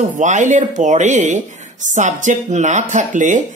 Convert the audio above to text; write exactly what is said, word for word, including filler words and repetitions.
হোয়াইলের পরে সাবজেক্ট না থাকলে।